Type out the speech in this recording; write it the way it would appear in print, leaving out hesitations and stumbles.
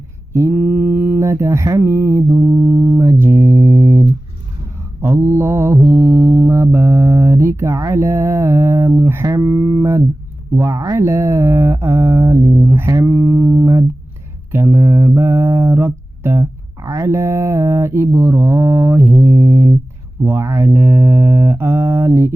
إنك حميد مجيد. اللهم بارك على محمد وعلى آل محمد كما باركت على إبراهيم وعلى آل.